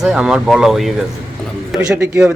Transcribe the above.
আমার বলা হয়ে গেছে। বিষয়টি কিভাবে?